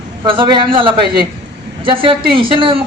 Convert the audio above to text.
थोडासा व्यायाम झाला पाहिजे. जास्त टेन्शन.